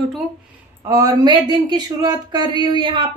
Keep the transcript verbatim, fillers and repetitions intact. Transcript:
छोटू और मैं दिन की शुरुआत कर रही हूँ यहाँ।